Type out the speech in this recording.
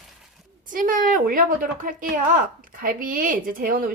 찜을 올려보도록 할게요. 갈비 이제 재워놓으.